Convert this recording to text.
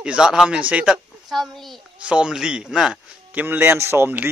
Ijat ham hin sei tak. 40. 40 na. Kimlen 40.